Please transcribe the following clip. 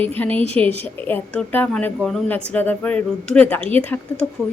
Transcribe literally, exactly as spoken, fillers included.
এখানেই শেষ। এতটা মানে গরম লাগছিলো, তারপরে রোদ্দুরে দাঁড়িয়ে থাকতে তো খুবই।